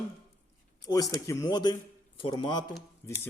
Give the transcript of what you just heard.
Ось такі моди формату 18.